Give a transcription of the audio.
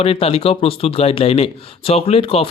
তালিকাও প্রস্তুত গাইডলাইনে। Chocolate, coffee.